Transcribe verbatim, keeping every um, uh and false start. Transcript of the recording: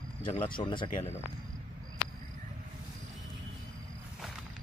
जंगलात सोडण्यासाठी आलेलो आहोत.